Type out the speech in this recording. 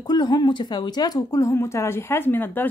كلهم متفاوتات وكلهم متراجحات من الدرجة.